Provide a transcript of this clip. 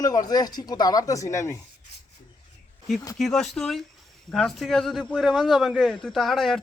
মনে কর যে ঠিক মতো আড়াতেছি না আমি। কি কি কস তুই? গাছ থেকে যদি পইরে মান যাবাঙ্গে তুই তা হাড়াই।